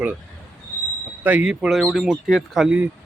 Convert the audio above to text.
फळं. आत्ता ही फळं एवढी मोठी आहेत खाली.